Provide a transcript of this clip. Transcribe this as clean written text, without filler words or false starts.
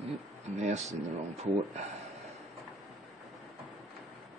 Yep, the mouse is in the wrong port.